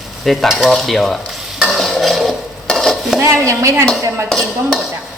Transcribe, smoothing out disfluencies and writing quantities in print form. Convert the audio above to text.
ได้ตักรอบเดียวอ่ะ คือแม่ยังไม่ทันจะมากินก็หมดอ่ะ